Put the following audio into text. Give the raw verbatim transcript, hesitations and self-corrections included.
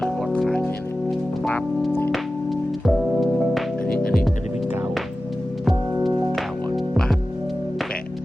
ก็ถ่ายเนี่ยเนี่ยปั๊บเนี่ย อันนี้อันนี้อันนี้เป็นกาว กาวก่อนปั๊บ แปะ